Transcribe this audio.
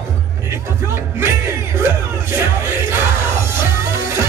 いきますよ。